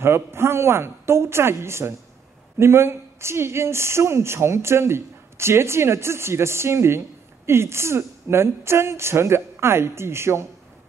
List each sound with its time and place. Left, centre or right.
0.0 s speech: right